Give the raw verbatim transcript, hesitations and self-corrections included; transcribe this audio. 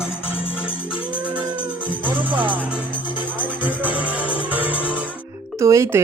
তো এই তো।